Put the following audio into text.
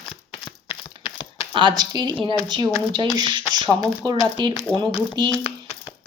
আজকের এনার্জি অনুযায়ী সমগ্র রাতের অনুভূতি।